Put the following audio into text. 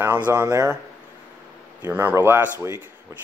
Pounds on there. If you remember last week, which